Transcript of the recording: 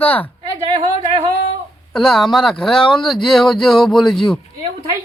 એ જય હો, જય હો. એટલે અમારા ઘરે આવવાનું છે, જે હો જે હો બોલી ગયું. એવું થઈ.